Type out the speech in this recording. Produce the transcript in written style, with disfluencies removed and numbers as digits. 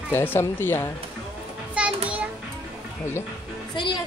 定係深啲啊？深啲咯。係咯。